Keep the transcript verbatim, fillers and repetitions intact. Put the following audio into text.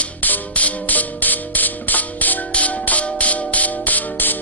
(no speech)